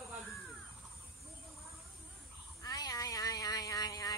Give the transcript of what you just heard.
आय आय आय आय आय आय।